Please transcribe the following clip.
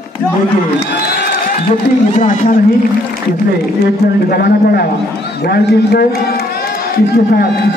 देखिए लिफ्टिंग इतना अच्छा नहीं, इसलिए एक पॉइंट गंवाना पड़ा ग्वाल टीम को। इसके साथ।